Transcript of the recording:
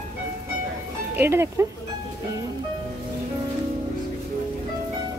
ଏଇଟା ଦେଖ।